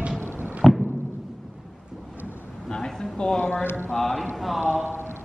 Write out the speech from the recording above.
Nice and forward, body tall.